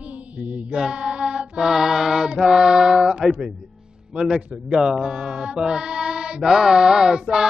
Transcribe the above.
రి గ ప ధ అయిపోయింది. మరి నెక్స్ట్ గ ప ద స.